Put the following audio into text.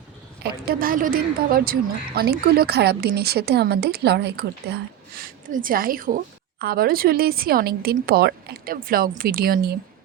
একটা ভালো দিন পাওয়ার জন্য অনেকগুলো খারাপ দিনের সাথে আমাদের লড়াই করতে হয়। তো যাই হোক, আবারও চলে এসেছি অনেক দিন পর একটা ভ্লগ ভিডিও নিয়ে।